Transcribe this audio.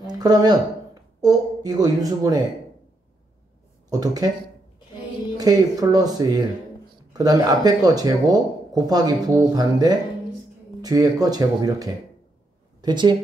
그러면 이거 인수분해 어떻게? K 플러스 1. 그 다음에 앞에 거 제곱 곱하기 부호 반대 뒤에 거 제곱 이렇게. 됐지?